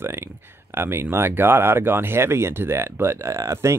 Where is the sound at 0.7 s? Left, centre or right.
Right.